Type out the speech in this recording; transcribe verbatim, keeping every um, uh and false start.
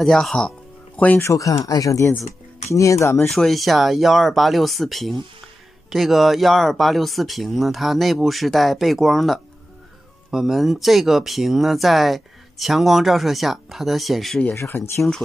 大家好，欢迎收看爱上电子。今天咱们说一下幺二八六四屏。这个幺二八六四屏呢，它内部是带背光的。我们这个屏呢，在强光照射下，它的显示也是很清楚。